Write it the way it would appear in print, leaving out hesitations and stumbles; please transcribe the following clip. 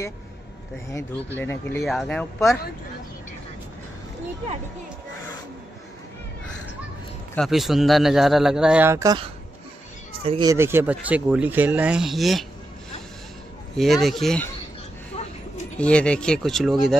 तो यहीं धूप लेने के लिए आ गए ऊपर। काफ़ी सुंदर नज़ारा लग रहा है यहाँ का। इस तरीके ये देखिए बच्चे गोली खेल रहे हैं। ये देखिए कुछ लोग इधर।